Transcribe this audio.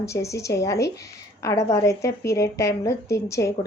చేసి చేయాలి. ఆడవారైతే పీరియడ్ టైంలో దీన్ని చేయకూడదు.